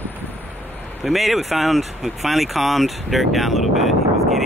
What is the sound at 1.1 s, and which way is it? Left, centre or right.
Speech, centre.